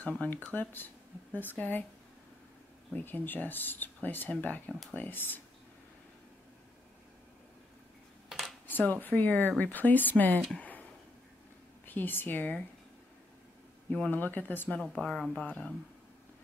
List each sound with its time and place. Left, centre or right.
0.5 s speech: left
2.9 s speech: left
8.3 s a sound: centre
8.6 s speech: left
10.5 s a sound: left
11.8 s a woman's voice: left
13.8 s speech: centre
14.1 s speech: left
14.8 s speech: centre
15.3 s speech: centre